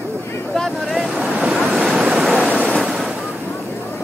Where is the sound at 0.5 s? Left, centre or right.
Centre.